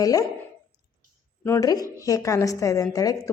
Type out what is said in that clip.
ಮೇಲೆ ನೋಡಿರಿ ಹೇಗೆ ಕಾಣಿಸ್ತಾ ಇದೆ ಅಂತೇಳಿ.